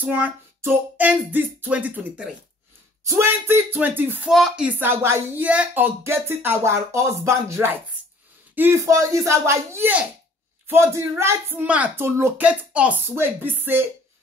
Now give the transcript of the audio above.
One to end this 2023. 2024 is our year of getting our husband right. It's our year for the right man to locate us wey be say.